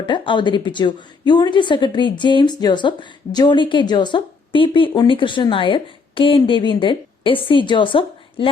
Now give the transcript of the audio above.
അവതരിപ്പിച്ചു. Unit secretary James Joseph, Jolly K Joseph, P P Unnikrishnan Nair, K N Raveendran, S C Joseph.